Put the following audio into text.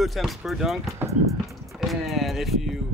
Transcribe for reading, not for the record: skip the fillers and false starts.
Attempts per dunk, and if you